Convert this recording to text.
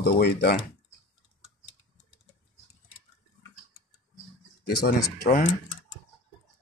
The way down. This one is strong.